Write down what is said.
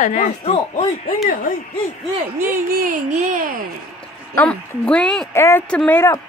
Nasty. Green ass tomato.